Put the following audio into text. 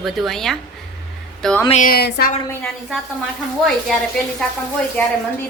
બધું અહીંયા. તો અમે શ્રાવણ મહિનાની સાતમ આઠમ હોય ત્યારે, પેલી સાતમ હોય ત્યારે મંદિર.